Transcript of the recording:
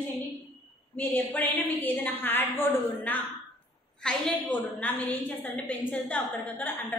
మీరు ఎప్పుడైనా మీకు ఏదైనా హార్డ్ వర్డ్ ఉన్నా, హైలైట్ వర్డ్ ఉన్నా మీరు ఏం చేస్తారంటే పెన్సిల్తో అక్కడికక్కడ అండర్.